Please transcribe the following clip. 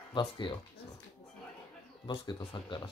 バスケよ。バスケとサッカーらしい。